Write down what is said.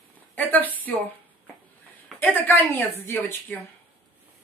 Это все. Это конец, девочки.